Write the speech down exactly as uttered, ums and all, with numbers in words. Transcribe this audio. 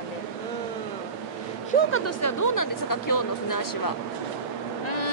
うん。評価としてはどうなんですか、今日の船足は。